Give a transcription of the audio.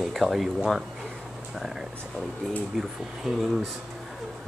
Any color you want. There's LED, beautiful paintings.